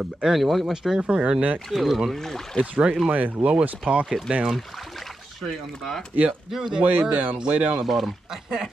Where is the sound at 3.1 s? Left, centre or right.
Right.